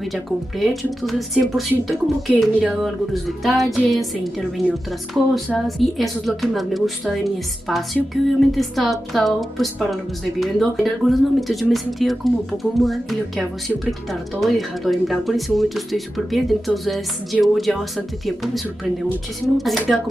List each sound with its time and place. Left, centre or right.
0.0 s speech: centre